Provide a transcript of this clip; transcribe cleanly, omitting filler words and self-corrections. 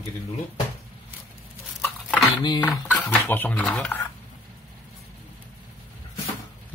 Singkirin dulu. Ini dus kosong juga.